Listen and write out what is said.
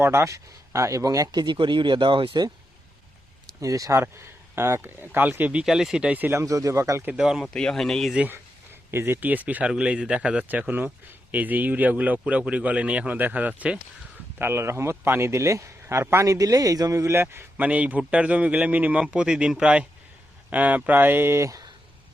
Potash এবং 1 KG করে urea দেওয়া হয়েছে। এই যে সার কালকে বিকালে ছিটাইছিলাম, যদিও বা কালকে দেওয়ার মতো ইয়ে হয় নাই। এই যে টিএসপি সারগুলো এই যে দেখা যাচ্ছে এখনো, এই যে ইউরিয়াগুলো পুরোপুরি গলে নেই, এখনো দেখা যাচ্ছে। তা আল্লাহর রহমত, পানি দিলে, আর পানি দিলে এই জমিগুলা, মানে এই ভুট্টার জমিগুলো মিনিমাম প্রতিদিন প্রায় প্রায়।